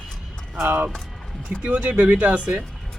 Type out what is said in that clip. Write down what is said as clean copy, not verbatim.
দ্বিতীয় যে বেবিটা আছে,